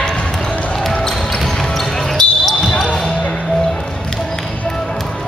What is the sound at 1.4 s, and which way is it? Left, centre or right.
Basketball bounce, centre.